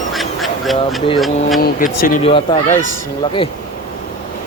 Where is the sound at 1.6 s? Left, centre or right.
Left.